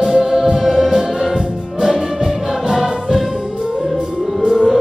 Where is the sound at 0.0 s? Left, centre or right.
Centre.